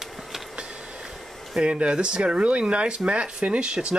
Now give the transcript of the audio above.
And this has got a really nice matte finish. It's